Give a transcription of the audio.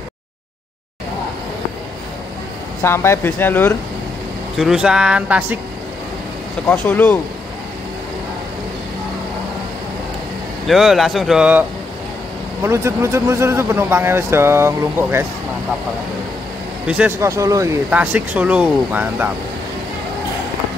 Sampai bisnya lur, jurusan Tasik saka Solo. Lho, langsung do melucut penumpangnya wis do nglumpuk guys, mantap banget. Bisnya saka Solo iki, Tasik Solo, mantap.